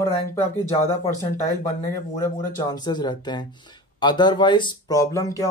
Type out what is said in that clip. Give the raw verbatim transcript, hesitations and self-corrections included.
Rank पे आपकी ज़्यादा परसेंटाइल बनने के पूरे पूरे चांसेस रहते हैं। अदरवाइज प्रॉब्लम क्या।